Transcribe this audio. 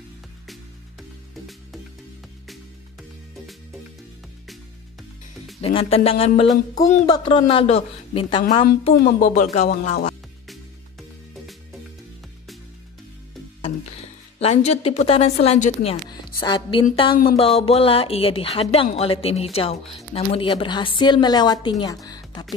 Dengan tendangan melengkung bak Ronaldo, Bintang mampu membobol gawang lawan. Lanjut di putaran selanjutnya, saat Bintang membawa bola, ia dihadang oleh tim hijau. Namun ia berhasil melewatinya. Tapi